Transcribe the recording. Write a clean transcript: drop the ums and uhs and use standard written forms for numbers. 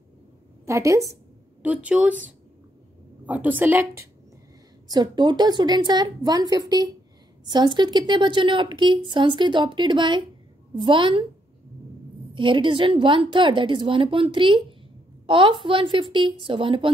That is to choose or to select. So total students are 150. Sanskrit कितने बच्चों ने opt की? Sanskrit opted by 1, here it is written 1/3, that is 1/3 of 150. So 1.